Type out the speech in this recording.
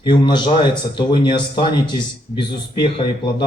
И умножается, то вы не останетесь без успеха и плода.